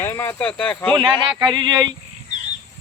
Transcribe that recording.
એમાં તો અત્યારે હું ના ના કરી રહ્યો.